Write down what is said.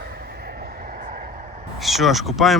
Що ж, купаємо.